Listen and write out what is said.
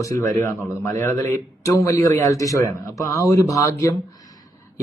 ബോസിൽ വരിക എന്നുള്ളത് മലയാളത്തിലെ ഏറ്റവും വലിയ റിയാലിറ്റി ഷോയാണ്. അപ്പൊ ആ ഒരു ഭാഗ്യം.